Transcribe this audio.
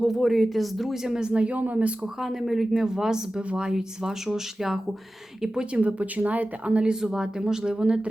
Обговорюєте з друзями, знайомими, з коханими людьми, вас збивають з вашого шляху. І потім ви починаєте аналізувати, можливо, не